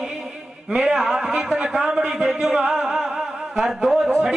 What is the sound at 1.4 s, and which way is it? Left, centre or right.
A man's voice, centre.